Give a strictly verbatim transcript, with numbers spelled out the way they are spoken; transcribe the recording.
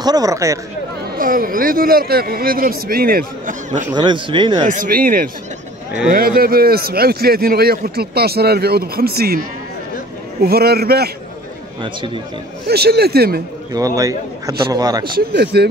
خروف الرقيق. الغليظ ولا رقيق؟ الغليظ راه ب سبعين ألف. الغليظ سبعين ألف. سبعين ألف. وهذا ب سبعة وثلاثين وغياكل ثلاثة عشر ألف يعود ب خمسين. وفر الرباح. هادشي اللي كاين. اش لا ثمن؟ اي والله حضر البركة. اش لا ثمن.